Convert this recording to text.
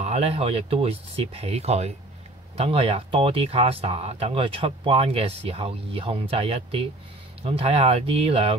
咧，我亦都會攝起佢，等佢又多啲 caster，等佢出彎嘅時候易控制一啲。咁睇下呢兩。